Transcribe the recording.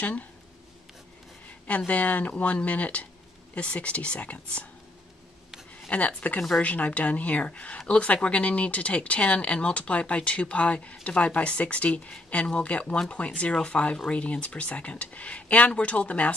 And then 1 minute is 60 seconds. And that's the conversion I've done here. It looks like we're going to need to take 10 and multiply it by 2 pi, divide by 60, and we'll get 1.05 radians per second. And we're told the mass